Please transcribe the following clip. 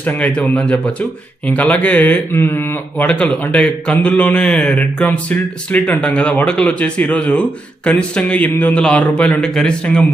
అయితే ఉందని చెప్పొచ్చు. ఇంకా అలాగే వడకలు అంటే కందుల్లోనే red gram slit అంటాం కదా, వడకలు వచ్చేసి ఈరోజు కనిష్టంగా 806 రూపాయలు ఉంటే గరిష్టంగా